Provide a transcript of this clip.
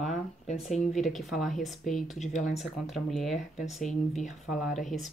Pensei em vir aqui falar a respeito de violência contra a mulher, pensei em vir falar a respeito.